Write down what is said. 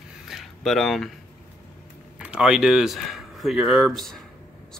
But all you do is put your herbs,